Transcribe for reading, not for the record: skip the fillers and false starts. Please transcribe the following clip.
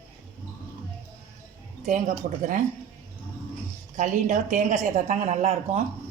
தேங்காய் போட்டுக்கிறேன். களிண்டா தேங்காய் சேர்த்தா தாங்க நல்லாயிருக்கும்.